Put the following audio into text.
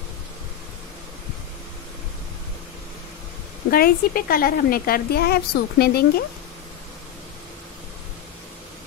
गणेश जी पे कलर हमने कर दिया है, अब सूखने देंगे।